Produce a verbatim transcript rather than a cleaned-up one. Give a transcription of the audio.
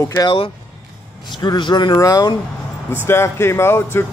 Ocala. Scooters running around. The staff came out, took